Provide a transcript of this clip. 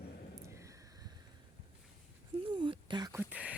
Ну, от так от.